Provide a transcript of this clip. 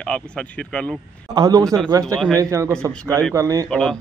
आपके साथ शेयर कर लूँ। आप लोगों से रिक्वेस्ट है कि मेरे चैनल को सब्सक्राइब कर लें और।